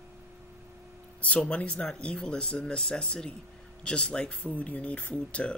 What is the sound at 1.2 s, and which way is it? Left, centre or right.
Speech, centre.